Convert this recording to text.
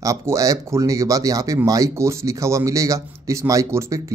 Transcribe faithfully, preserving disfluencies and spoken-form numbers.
आपको ऐप खोलने के बाद यहाँ पे my course लिखा हुआ मिलेगा, तो इस my course पे।